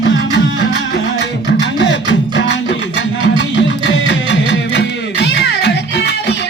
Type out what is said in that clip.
மாரி அங்கே பிச்சாண்டி சன்னாதியில் தேவி.